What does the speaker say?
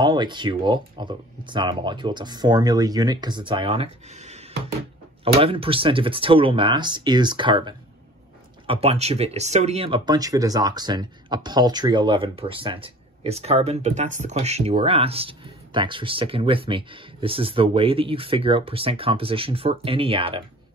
Molecule, although it's not a molecule, it's a formula unit because it's ionic. 11% of its total mass is carbon. A bunch of it is sodium, a bunch of it is oxygen, a paltry 11% is carbon, but that's the question you were asked. Thanks for sticking with me. This is the way that you figure out percent composition for any atom.